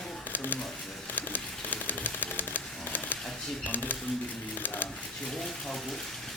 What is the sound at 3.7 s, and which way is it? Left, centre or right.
Speech, left.